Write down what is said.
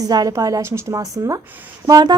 Sizlerle paylaşmıştım aslında. Bardak.